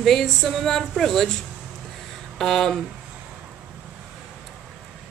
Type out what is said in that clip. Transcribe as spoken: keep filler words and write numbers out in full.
Conveys some amount of privilege. Um,